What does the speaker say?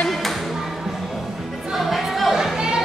Let's go, let's go.